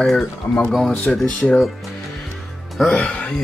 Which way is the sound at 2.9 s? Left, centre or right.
Centre.